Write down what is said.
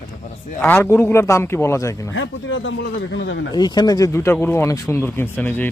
ব্যাপার আছে। আর গরুগুলোর দাম কি বলা যায় কিনা? হ্যাঁ, প্রতিটার দাম বলা যাবে, কেন যাবে না। এইখানে যে দুইটা গরু অনেক সুন্দর কিনছেন, এই যে।